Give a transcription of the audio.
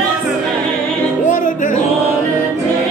What a day. What a day.